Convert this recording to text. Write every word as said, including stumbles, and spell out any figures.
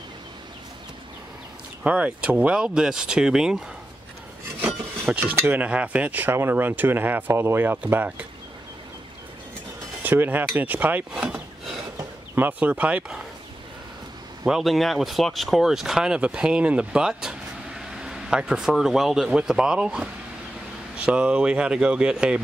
All right, to weld this tubing, which is two and a half inch, I want to run two and a half all the way out the back. Two and a half inch pipe, muffler pipe. Welding that with flux core is kind of a pain in the butt. I prefer to weld it with the bottle. So we had to go get a